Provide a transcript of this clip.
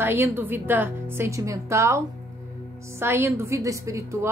Saindo vida sentimental, saindo vida espiritual.